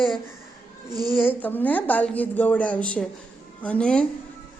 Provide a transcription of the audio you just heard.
એ તમને બાલગીત ગવડાવશે અને.